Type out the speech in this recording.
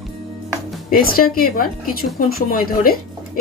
পেস্টটাকে এবার কিছুক্ষণ সময় ধরে